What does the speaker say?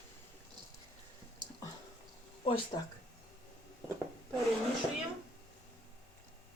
Ось так. Перемішуємо.